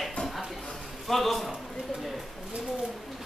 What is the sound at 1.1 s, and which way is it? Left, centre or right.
Speech, centre.